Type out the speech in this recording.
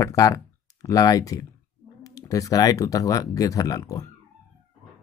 फटकार लगाई थी? तो इसका राइट उत्तर होगा गिरधरलाल को।